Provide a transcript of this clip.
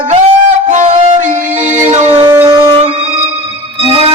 ग पोरीनो.